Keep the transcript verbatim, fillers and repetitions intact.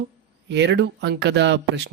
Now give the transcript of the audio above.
ಎರಡು ಅಂಕದ ಪ್ರಶ್ನೆ.